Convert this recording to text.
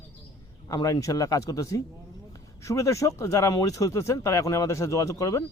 আমরা ইনশাল্লাহ কাজ করতেছি। সুপ্রিয় দর্শক, যারা মরিচ খুঁজতেছেন তারা এখন আমাদের সাথে যোগাযোগ করবেন।